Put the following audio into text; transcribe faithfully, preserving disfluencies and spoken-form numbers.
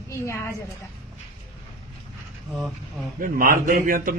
એ અહીંયા હાજર હતા. બેન, માર્ગ દરમિયાન તમને.